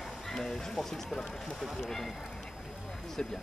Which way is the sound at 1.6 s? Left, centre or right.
Centre.